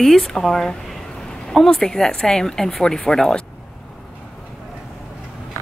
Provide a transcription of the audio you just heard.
These are almost the exact same and $44.